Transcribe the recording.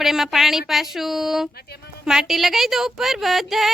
એમાં પાણી પાછું માટી લગાવી દો ઉપર બધા.